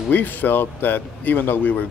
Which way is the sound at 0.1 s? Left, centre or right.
Left.